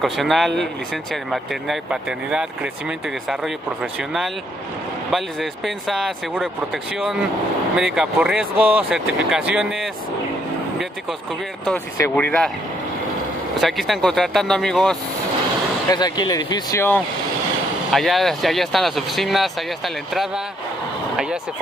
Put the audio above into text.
Precaucional, licencia de maternidad y paternidad, crecimiento y desarrollo profesional, vales de despensa, seguro de protección, médica por riesgo, certificaciones, viáticos cubiertos y seguridad. Pues aquí están contratando, amigos. Es aquí el edificio. Allá están las oficinas, allá está la entrada, allá se